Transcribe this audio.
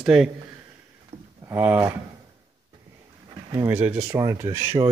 Anyways, I just wanted to show